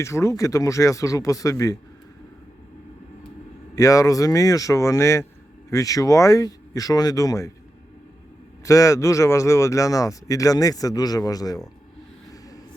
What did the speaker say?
В руки, тому що я сужу по собі. Я розумію, що вони відчувають і що вони думають. Це дуже важливо для нас. І для них це дуже важливо.